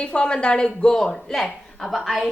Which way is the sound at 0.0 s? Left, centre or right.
Centre.